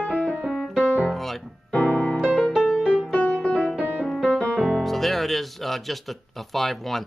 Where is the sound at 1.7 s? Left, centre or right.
Left.